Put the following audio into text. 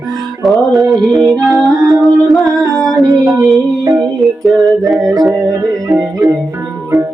ওরে হীরা মানিক দেশে রে।